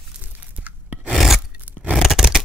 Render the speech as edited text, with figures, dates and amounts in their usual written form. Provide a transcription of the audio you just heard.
(no speech)